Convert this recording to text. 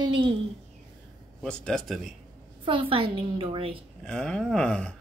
What's Destiny? From Finding Dory. Ah.